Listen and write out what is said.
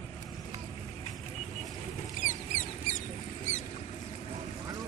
(no speech)